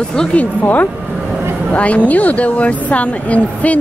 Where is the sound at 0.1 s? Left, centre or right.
Centre.